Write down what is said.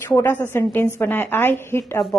छोटा सा सेंटेंस बना है, I hit a.